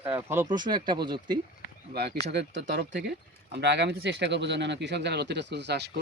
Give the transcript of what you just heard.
ফলপ্রসূ একটা প্রযুক্তি বা কৃষকের তরফ থেকে আমরা আগামীতে চেষ্টা করবো যে অন্যান্য কৃষক যারা লতিরাজ কচু চাষ।